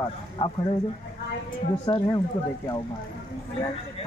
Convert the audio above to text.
आप खड़े हो जाओ, जो सर है उनको दे के आओ।